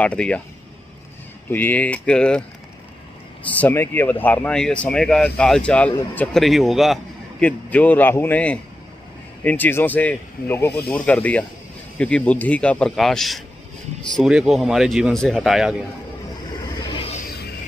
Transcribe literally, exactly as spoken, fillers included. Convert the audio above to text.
काट दिया। तो ये एक समय की अवधारणा है, ये समय का काल चाल चक्र ही होगा कि जो राहु ने इन चीज़ों से लोगों को दूर कर दिया, क्योंकि बुद्धि का प्रकाश सूर्य को हमारे जीवन से हटाया गया।